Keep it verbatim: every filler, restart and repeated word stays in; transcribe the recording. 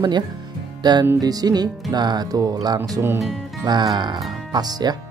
Ya. Dan di sini, nah tuh langsung, nah pas ya.